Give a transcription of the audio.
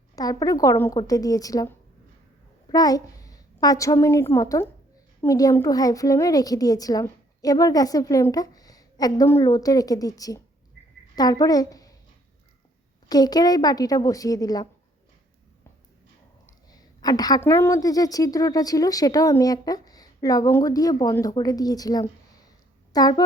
তারপরে গরম করতে দিয়েছিলাম। প্রায় 5-6 মিনিট মতন medium to high ফ্লেমে রেখে দিয়েছিলাম। এবার গ্যাসের ফ্লেমটা একদম লোতে রেখে দিচ্ছি। তারপরে কেকের এই বাটিটা বসিয়ে দিলাম। আর ঢাকনার মধ্যে যে ছিদ্রটা ছিল সেটাও আমি একটা লবঙ্গ দিয়ে বন্ধ করে দিয়েছিলাম। তারপর।